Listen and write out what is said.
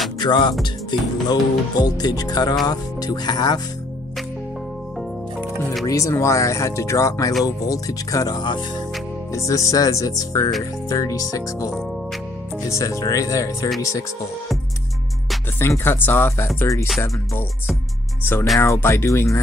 I've dropped the low voltage cutoff to half. And the reason why I had to drop my low voltage cutoff is this says it's for 36 volt. It says right there, 36 volt. The thing cuts off at 37 volts. So now by doing